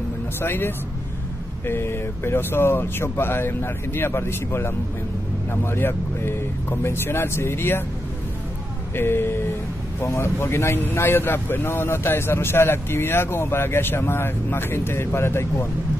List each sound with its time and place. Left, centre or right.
0.4 s a man's voice: left
8.9 s a man's voice: left
9.9 s a man's voice: left